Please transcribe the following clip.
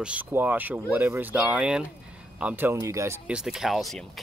Squash or whatever is dying, I'm telling you guys, it's the calcium.